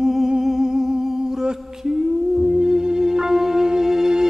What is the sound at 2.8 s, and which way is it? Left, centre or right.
Music, centre.